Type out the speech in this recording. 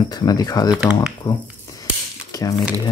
मैं दिखा देता हूँ आपको क्या मिली है।